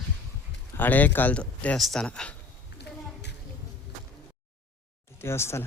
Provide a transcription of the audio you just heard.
ಹಳೇ ಕಾಲದ ದೇವಸ್ಥಾನ.